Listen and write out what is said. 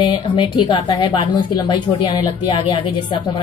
हमें ठीक आता है, बाद में उसकी लंबाई छोटी आने लगती है आगे आगे, जिससे हमारा।